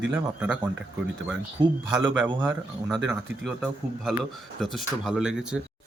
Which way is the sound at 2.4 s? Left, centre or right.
Centre.